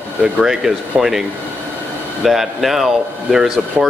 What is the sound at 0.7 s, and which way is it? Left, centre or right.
Speech, centre.